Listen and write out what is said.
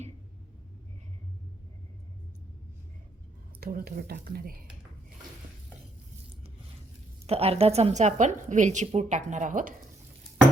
थोडं थोडं टाकणार आहे. तर अर्धा चमचा आपण वेलची पूड टाकणार आहोत.